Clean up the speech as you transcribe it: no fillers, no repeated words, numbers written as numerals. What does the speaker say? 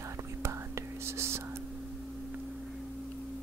We ponder is the sun.